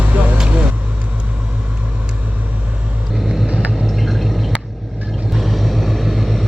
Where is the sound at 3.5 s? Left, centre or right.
Centre.